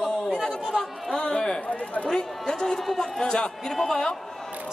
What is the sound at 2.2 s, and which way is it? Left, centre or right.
A man's voice, centre.